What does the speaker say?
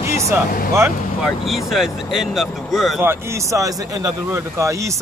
Esau. What? For Esau is the end of the world. For Esau is the end of the world, because Esau